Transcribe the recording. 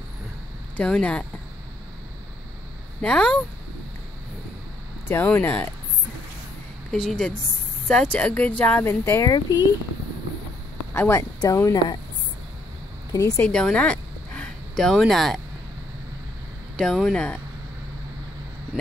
Donut. No? Donuts. Because you did such a good job in therapy. I want donuts. Can you say donut? Donut. Donut.